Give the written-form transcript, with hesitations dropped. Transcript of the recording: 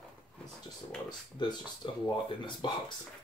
There's just a lot in this box.